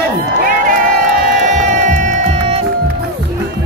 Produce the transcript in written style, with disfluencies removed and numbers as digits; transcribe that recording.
Get it!